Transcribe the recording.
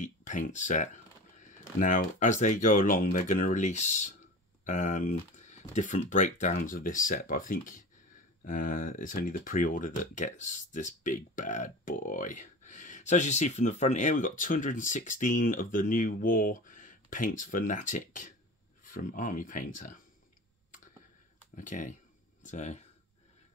Paint set. Now, as they go along, they're going to release different breakdowns of this set, but I think it's only the pre-order that gets this big bad boy. So as you see from the front here, we've got 216 of the new War Paints Fanatic from Army Painter. Okay, so